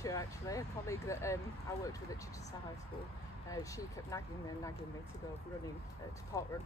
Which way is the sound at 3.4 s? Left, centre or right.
Centre.